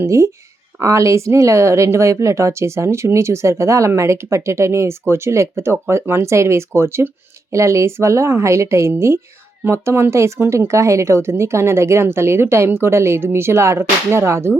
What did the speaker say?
ఆ లేస్ని ఇలా రెండు వైపులు అటాచ్ చేశాను. చున్నీ చూసారు కదా, అలా మెడకి పట్టేటైనా వేసుకోవచ్చు, లేకపోతే ఒక వన్ సైడ్ వేసుకోవచ్చు. ఇలా లేస్ వల్ల హైలైట్ అయింది. మొత్తం అంతా వేసుకుంటే ఇంకా హైలైట్ అవుతుంది. కానీ నా దగ్గర అంత లేదు, టైం కూడా లేదు. మీషోలో ఆర్డర్ పెట్టినా రాదు.